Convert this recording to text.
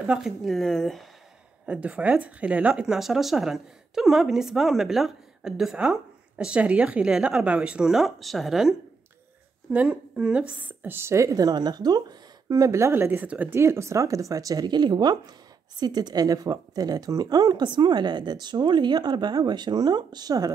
باقي الدفعات خلال 12 شهرا. ثم بالنسبة مبلغ الدفعة الشهرية خلال 24 شهرا، نفس الشيء. إذا غناخذ المبلغ الذي ستؤديه الأسرة كدفعات شهرية اللي هو 6300 ونقسمو على عدد الشهور اللي هي 24 شهرا.